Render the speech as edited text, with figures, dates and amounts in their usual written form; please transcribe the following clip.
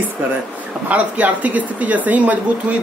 कर रहे हैं। भारत की आर्थिक स्थिति जैसे ही मजबूत हुई,